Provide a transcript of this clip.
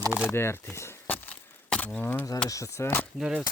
Буде дертись. О, зараз ще це деревце.